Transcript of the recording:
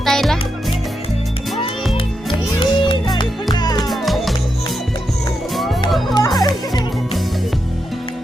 ಇಲ್ಲ.